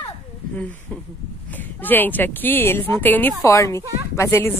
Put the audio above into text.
Gente, aqui eles não têm uniforme, mas eles